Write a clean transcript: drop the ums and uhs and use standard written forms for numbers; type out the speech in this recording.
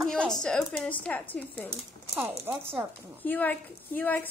He wants to open his tattoo thing. Okay, let's open it. He likes.